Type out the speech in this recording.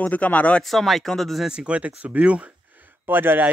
Do camarote, só Maicão da 250 que subiu. Pode olhar.